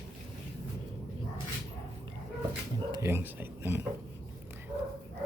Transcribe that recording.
Ito yung side naman.